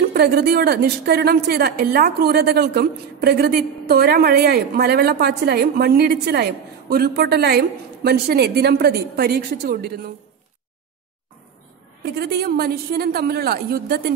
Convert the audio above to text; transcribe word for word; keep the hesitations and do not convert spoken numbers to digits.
പ്രകൃതിയോട് നിഷ്കരുണം ചെയ്ത എല്ലാ ക്രൂരതകൾക്കും പ്രകൃതി തോരാമഴയായും മലവെള്ളപ്പാച്ചിലായും മണ്ണിടിച്ചിലായും ഉരുൾപൊട്ടലായും മനുഷ്യനെ ദിനംപ്രതി പരീക്ഷിച്ചുകൊണ്ടിരുന്നു. പ്രകൃതിയും മനുഷ്യനും തമ്മിലുള്ള യുദ്ധത്തിന്റെ.